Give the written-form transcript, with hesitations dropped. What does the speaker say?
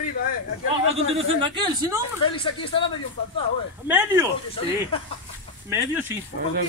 Arriba, aquí A continuación daquel, si non. Félix aquí estaba medio empanzado, eh. Medio? Sí. Medio, sí.